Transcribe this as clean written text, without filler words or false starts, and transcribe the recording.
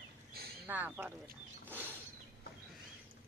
না, পারবে না।